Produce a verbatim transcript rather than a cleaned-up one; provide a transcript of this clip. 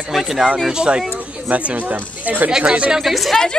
Making out and we're just like messing with them. It's pretty crazy.